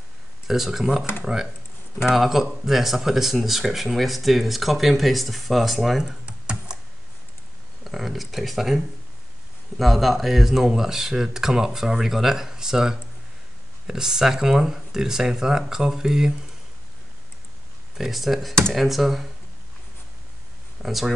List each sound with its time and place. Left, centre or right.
0.5 s speech: centre
6.2 s computer keyboard: right
7.8 s speech: centre
17.9 s speech: centre
20.8 s speech: centre